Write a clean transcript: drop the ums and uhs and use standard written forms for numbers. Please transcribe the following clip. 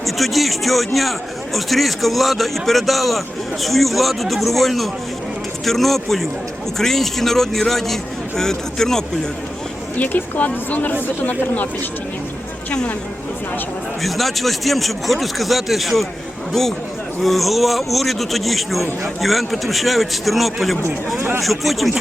І тоді з цього дня австрійська влада і передала свою владу добровольно в Тернополю, Українській Народній Раді Тернополя. Який вклад ЗУНР робито на Тернопільщині? Чим вона відзначилася? Відзначилась тим, що хочу сказати, що був голова уряду тодішнього Євген Петрушевич з Тернополя був, що потім.